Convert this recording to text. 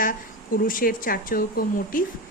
কুরুশের চারচৌকো motive.